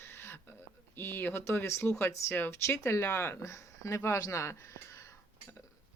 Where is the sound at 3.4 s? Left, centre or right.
Left.